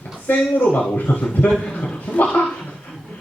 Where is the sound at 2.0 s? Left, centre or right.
Left.